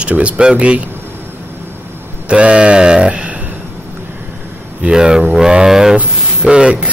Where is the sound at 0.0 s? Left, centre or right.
Right.